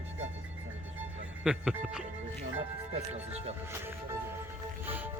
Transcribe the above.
Światło specjalnie do świetlenia. Miał napis Tesla ze światła. Zaraz zobaczę.